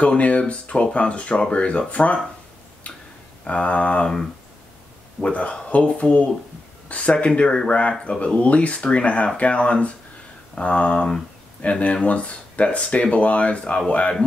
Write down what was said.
Nibs, 12 pounds of strawberries up front, with a hopeful secondary rack of at least 3.5 gallons. And then once that's stabilized, I will add